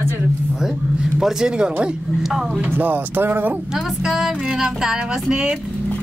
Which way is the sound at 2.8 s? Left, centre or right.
Right.